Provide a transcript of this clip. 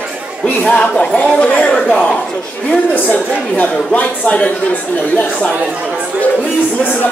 We have the Hall of Aragog. Here in the center, we have a right side entrance and a left side entrance. Please listen up.